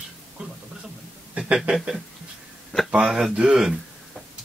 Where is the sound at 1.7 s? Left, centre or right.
Centre.